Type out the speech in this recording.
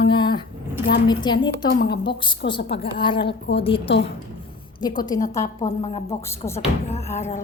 Mga gamit yan ito, mga box ko sa pag-aaral ko dito. Di ko tinatapon mga box ko sa pag-aaral.